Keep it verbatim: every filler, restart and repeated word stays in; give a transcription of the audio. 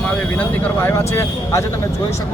આવે વિનંતી કરવા આવ્યા છે. આજે તમે જોઈ શકો.